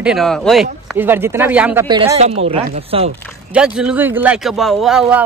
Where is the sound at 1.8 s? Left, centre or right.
Right.